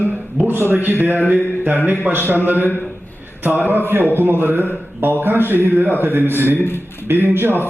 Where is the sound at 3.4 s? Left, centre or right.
Right.